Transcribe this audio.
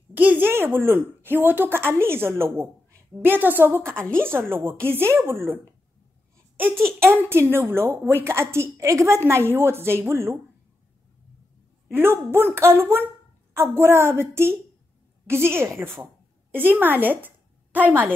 ግዜ የብሉን። ህይወቱ ክኣሊ እዩ ዘለዎ፣ ቤተሰቡ ክኣሊ እዩ ዘለዎ፣ ግዜ የብሉን። እቲ ኤምቲ ንብሎ ወይ ከዓ እቲ ዕግበት ናይ ህይወት ዘይብሉ ልቡን ቀልቡን ኣብ ጎረባብቲ ግዜኡ የሕልፎ። እዚ ማለት እንታይ ማለት?